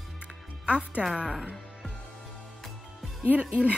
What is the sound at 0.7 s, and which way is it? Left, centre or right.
Speech, right.